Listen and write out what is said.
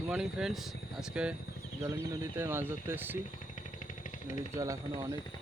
Good morning friends, আজকে জলঙ্গি নদীতে মাছ ধরতে এসেছি। নদীর জল এখনও অনেক।